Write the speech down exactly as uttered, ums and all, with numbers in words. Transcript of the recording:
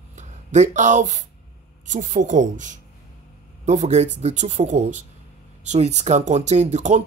They have two focus. Don't forget the two focus. So it can contain the content.